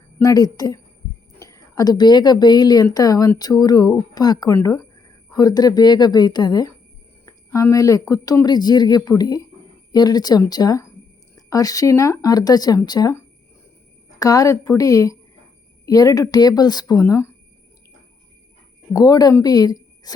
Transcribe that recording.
ನಡೆಯುತ್ತೆ. ಅದು ಬೇಗ ಬೇಯಲಿ ಅಂತ ಒಂಚೂರು ಉಪ್ಪು ಹಾಕ್ಕೊಂಡು ಹುರಿದ್ರೆ ಬೇಗ ಬೇಯ್ತದೆ. ಆಮೇಲೆ ಕೊತ್ತಂಬರಿ ಜೀರಿಗೆ ಪುಡಿ 2 ಚಮಚ, ಅರಿಶಿನ ಅರ್ಧ ಚಮಚ, ಖಾರದ ಪುಡಿ 2 ಟೇಬಲ್ ಸ್ಪೂನು, ಗೋಡಂಬಿ.